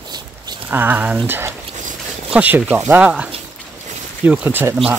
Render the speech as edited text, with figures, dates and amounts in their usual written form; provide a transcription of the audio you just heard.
And because you've got that, you can take them out.